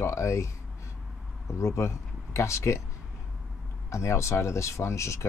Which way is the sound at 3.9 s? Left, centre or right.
Left.